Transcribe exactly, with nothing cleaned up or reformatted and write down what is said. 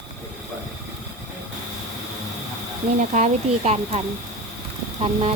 นี่นะคะวิธีการพัน พันมา